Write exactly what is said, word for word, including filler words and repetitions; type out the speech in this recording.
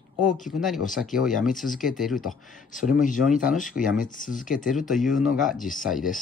大きくなりお酒をやめ続けていると、それも非常に楽しくやめ続けているというのが実際です。